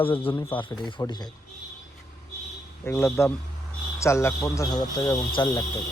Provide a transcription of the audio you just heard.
কাজের জন্যই পারফেক্ট এই 45। এগুলোর দাম 4,50,000 টাকা এবং 4 লাখ টাকা।